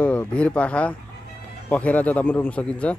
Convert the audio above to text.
भिर पाखा पखेरा जता पनि रोप्न सकिन्छ।